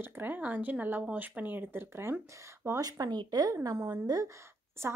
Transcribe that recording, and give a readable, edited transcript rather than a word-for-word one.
இருக்கிறேன். ஆஞ்சு நல்லா வாஷ் பண்ணி எடுத்துருக்கிறேன். வாஷ் பண்ணிவிட்டு நம்ம வந்து